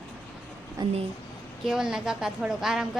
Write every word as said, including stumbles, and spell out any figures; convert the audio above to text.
અને કેવલના કાકા થોડોક આરામ.